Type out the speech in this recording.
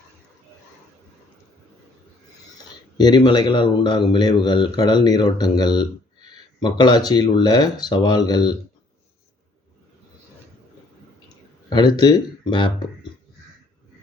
எரிமலைகளால் உண்டாகும் விளைவுகள், கடல் நீரோட்டங்கள், மக்களாட்சியில் உள்ள சவால்கள். அடுத்து மேப்.